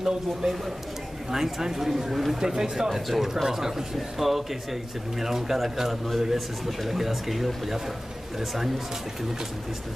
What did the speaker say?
Knows what Mayweather? Nine times? What do you mean? They faced off at the press conference. Oh, ok, sí, se miraron cara a cara nueve veces la pelea que has querido, pues ya por 3 años, ¿qué es lo que sentiste?